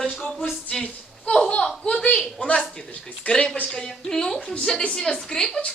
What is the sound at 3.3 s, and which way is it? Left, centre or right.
Speech, left.